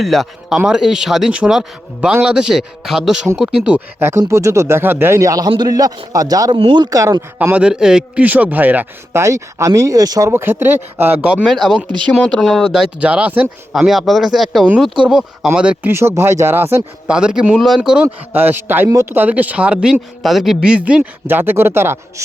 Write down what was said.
আলহামদুলিল্লাহ আমার এই স্বাধীন সোনার বাংলাদেশে খাদ্য সংকট কিন্তু এখন পর্যন্ত দেখা দেয়নি আলহামদুলিল্লাহ। আর যার মূল কারণ আমাদের কৃষক ভাইয়েরা। তাই আমি সর্বক্ষেত্রে গভর্নমেন্ট এবং কৃষি মন্ত্রণালয়ের দায়িত্ব যারা আছেন, আমি আপনাদের কাছে একটা অনুরোধ করব, আমাদের কৃষক ভাই যারা আছেন তাদেরকে মূল্যায়ন করুন, টাইম মতো তাদেরকে সার দিন, তাদেরকে বীজ দিন, যাতে করে তারা।